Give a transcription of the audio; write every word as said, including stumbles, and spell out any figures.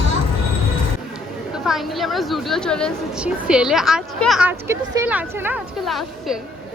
তো ফাইনালি আমরা জুডিও চলে এসেছি সেলে। আজকে আজকে তো সেল আছে না, আজকে লাস্ট সেল।